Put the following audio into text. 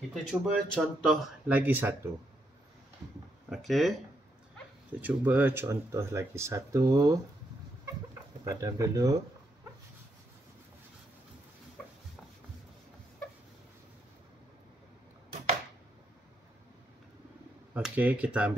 Kita cuba contoh lagi satu. Okey. Kita cuba contoh lagi satu. Kita padam dulu. Okey, kita ambil.